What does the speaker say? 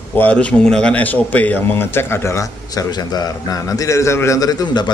Harus menggunakan SOP yang mengecek adalah service center. Nah, nanti dari service center itu mendapat.